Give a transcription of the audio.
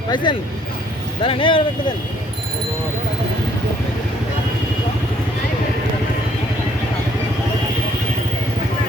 পাইছেন? দাঁড়ান, এই আর একটা দেন।